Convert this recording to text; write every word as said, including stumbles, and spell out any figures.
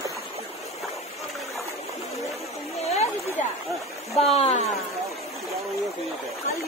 বা।